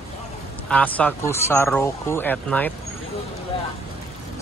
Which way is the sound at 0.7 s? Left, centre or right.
Centre.